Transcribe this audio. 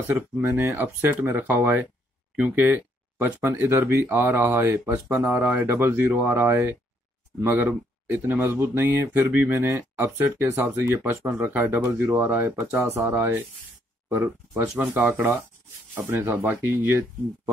सिर्फ मैंने अपसेट में रखा हुआ है क्योंकि 55 इधर भी आ रहा है, 55 आ रहा है, 00 आ रहा है, मगर इतने मजबूत नहीं है। फिर भी मैंने अपसेट के हिसाब से ये 55 रखा है, 00 आ रहा है, 50 आ रहा है, पर 55 का आंकड़ा अपने साथ। बाकी ये।